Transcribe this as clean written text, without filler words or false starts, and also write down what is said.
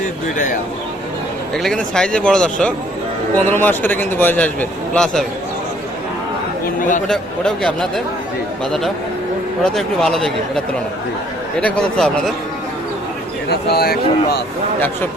দুইটাই। এগুলো কিন্তু সাইজে বড় দর্শক, 15 মাস করে কিন্তু বয়স আসবে, প্লাস হবে। ওটাও কি আপনাদের বাজারটা? ওটা তো একটু ভালো দেখি এটার তুলনায়। এটা কত চাও আপনাদের? এটা 105। 100।